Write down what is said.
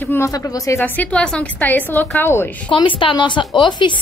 Vou mostrar pra vocês a situação que está esse local hoje. Como está a nossa oficina.